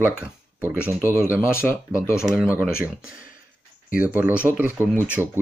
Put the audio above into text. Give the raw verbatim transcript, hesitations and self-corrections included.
Placa, porque son todos de masa, van todos a la misma conexión. Y después los otros con mucho cuidado.